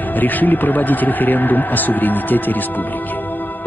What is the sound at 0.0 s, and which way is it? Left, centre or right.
A man's voice, left.